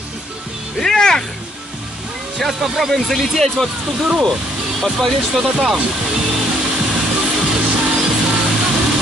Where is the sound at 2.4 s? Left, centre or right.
Centre.